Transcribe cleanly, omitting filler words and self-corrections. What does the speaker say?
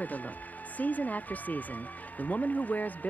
The look, season after season, the woman who wears